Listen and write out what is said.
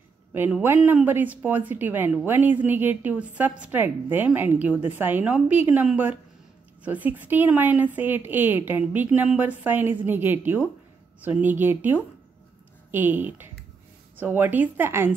When one number is positive and one is negative, subtract them and give the sign of big number. So 16 minus 8, 8, and big number sign is negative. So negative 8. So what is the answer?